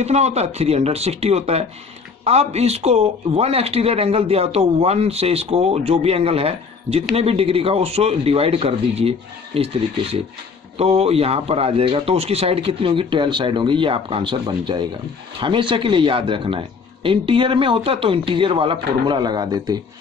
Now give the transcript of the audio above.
कितना होता है? 360 होता है। अब इसको one exterior angle दिया तो वन से इसको जो भी एंगल है जितने भी डिग्री का उसको डिवाइड कर दीजिए इस तरीके से, तो यहाँ पर आ जाएगा। तो उसकी साइड कितनी होगी? 12 साइड होगी। ये आपका आंसर बन जाएगा। हमेशा के लिए याद रखना है, इंटीरियर में होता तो इंटीरियर वाला फॉर्मूला लगा देते।